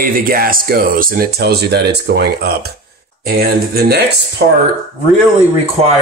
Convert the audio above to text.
The gas goes, and it tells you that it's going up. And the next part really requires